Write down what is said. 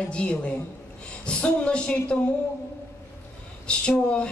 Раділи. Сумно ще й тому, що